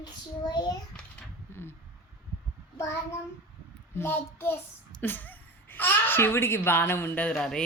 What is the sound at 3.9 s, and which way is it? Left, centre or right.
A child's voice, left.